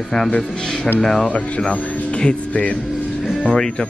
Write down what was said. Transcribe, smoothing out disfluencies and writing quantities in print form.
I found this Chanel, Kate Spade. I'm already jumping.